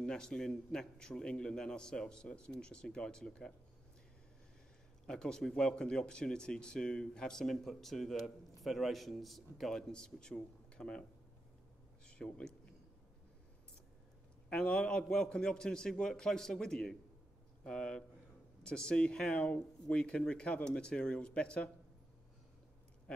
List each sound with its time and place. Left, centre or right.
0.0 s speech: centre
5.0 s speech: centre
12.1 s speech: centre
14.5 s speech: centre
23.1 s a sound: centre